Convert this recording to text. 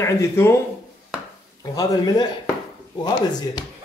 عندي ثوم وهذا الملح وهذا الزيت.